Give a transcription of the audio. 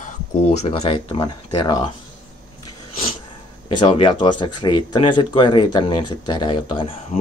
6-7 teraa. Ja se on vielä toistaiseksi riittänyt, ja sitten kun ei riitä, niin sitten tehdään jotain.